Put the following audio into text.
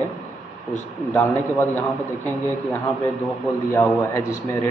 उस डालने के बाद यहाँ पे देखेंगे कि यहाँ पे दो होल दिया हुआ है जिसमें।